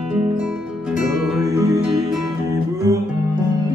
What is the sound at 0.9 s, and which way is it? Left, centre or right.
Music, centre.